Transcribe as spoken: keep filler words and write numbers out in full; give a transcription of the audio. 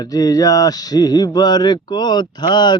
আসিবার কথা।